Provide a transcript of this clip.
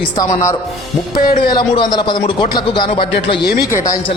ఇస్తామన్నారు. 37,313 కోట్లకు గాను బడ్జెట్లో ఏమీ కేటాయించలేదు.